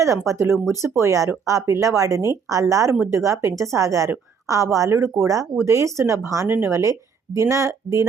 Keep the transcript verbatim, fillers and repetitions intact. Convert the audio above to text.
దంపతులు మురిసిపోయారు. ఆ పిల్లవాడిని అల్లారు ముద్దుగా పెంచసాగారు. ఆ బాలుడు కూడా ఉదయిస్తున్న భానుని వలె దిన దిన.